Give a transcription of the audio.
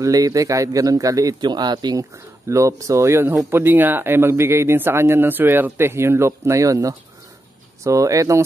Leyte kahit ganun kaliit yung ating loft. So yun, hopefully nga ay magbigay din sa kanya ng swerte yung loft na yun, no. So etong